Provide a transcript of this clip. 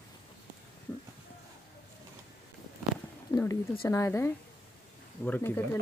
ನೋಡಿ, ಇದು ಚೆನ್ನಾಗಿದೆ. ವರ್ಕ್ ಇದೆ.